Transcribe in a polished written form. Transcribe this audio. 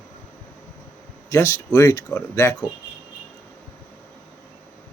Just wait করো, দেখো।